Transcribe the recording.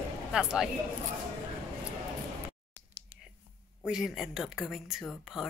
That's life. We didn't end up going to a party.